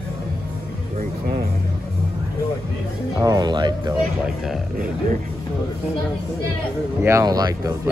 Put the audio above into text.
Great song. I don't like those like that. Yeah, I don't like those.